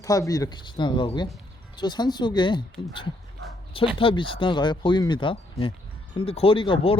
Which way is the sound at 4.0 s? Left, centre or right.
Left.